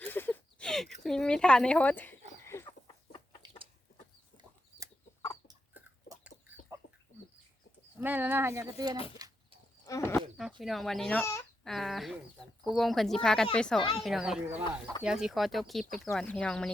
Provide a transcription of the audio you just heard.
ມີຖ່ານໃນໂຮດ. ແມ່ນແລ້ວນະ ຢາກກະເຕຍນະ. ເອົາ ພີ່น้อง วันนี้เนาะ กูวงเพิ่นสิพากันไปสอนพี่น้องเอ้ย เดี๋ยวสิขอจบคลิปไปก่อนพี่น้อง มื้อนี้